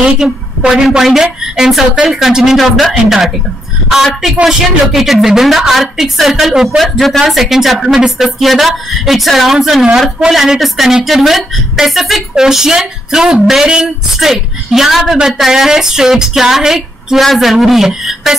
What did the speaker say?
एक important point है, encircle continent of the Antarctica. Arctic Ocean located within the Arctic Circle, ऊपर जो था सेकंड chapter में डिस्कस किया था, it surrounds the North Pole and it is connected with Pacific Ocean through Bering Strait. यहाँ पे बताया है स्ट्रेट क्या है, क्या जरूरी है।